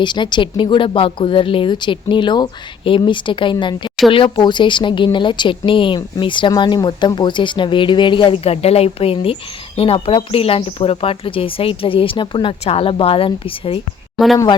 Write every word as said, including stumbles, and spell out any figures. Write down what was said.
చేసిన చట్నీ కూడా బాగా కుదరలేదు. చట్నీలో ఏం మిస్టేక్ అయిందంటే, యాక్చువల్గా పోసేసిన గిన్నెలో చట్నీ మిశ్రమాన్ని మొత్తం పోసేసిన, వేడివేడిగా అది గడ్డలు అయిపోయింది. నేను అప్పుడప్పుడు ఇలాంటి పొరపాట్లు చేస్తాను. ఇట్లా చేసినప్పుడు నాకు చాలా బాధ అనిపిస్తుంది. మనం.